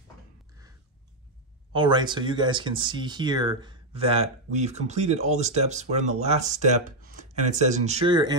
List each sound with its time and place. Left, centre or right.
1.7 s speech: centre